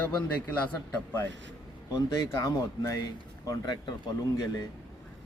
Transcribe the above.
पण देखील असाच ठप्पा आहे, कोणतंही काम होत नाही, कॉन्ट्रॅक्टर पळून गेले.